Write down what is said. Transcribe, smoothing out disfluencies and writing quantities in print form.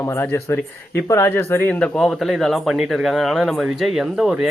நம்ம ராஜேஸ்வரி. இப்போ ராஜேஸ்வரி இந்த கோபத்தில் இதெல்லாம் பண்ணிட்டு இருக்காங்க. ஆனால் நம்ம விஜய் எந்த ஒரு